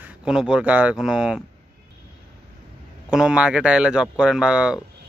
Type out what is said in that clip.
কোনো প্রকার কোনো মার্কেটাইলে জব করেন বা।